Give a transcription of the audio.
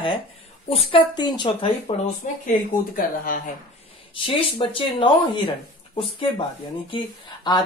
है उसका 3/4 पड़ोस में खेलकूद कर रहा है। शेष बचे 9 हिरण। उसके बाद यानी कि